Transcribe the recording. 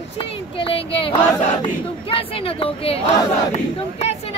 छीन के लेंगे आजादी, तुम कैसे न दोगे आजादी, तुम कैसे।